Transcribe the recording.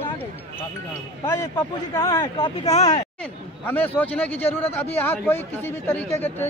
भाई पप्पू जी कहाँ है, कॉपी कहाँ है? हमें सोचने की जरूरत अभी यहाँ कोई किसी भी तरीके के।